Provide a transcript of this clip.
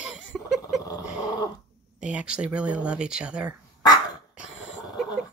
They actually really love each other.